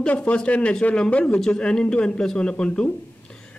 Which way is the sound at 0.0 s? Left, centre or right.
Centre.